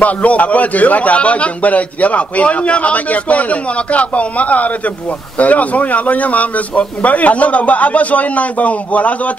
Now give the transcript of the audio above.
A politics ba ta ba jin gbara jiri ba ko ina. Onya ma be ko te mono ka gba ma are te buwa. Ya so ya lo nya ma be ko. Gba. Anna ba gba agba so ina gba hun buwa la so.